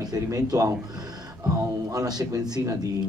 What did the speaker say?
Riferimento a una sequenzina di